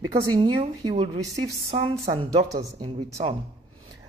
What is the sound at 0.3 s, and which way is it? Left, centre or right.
Speech, centre.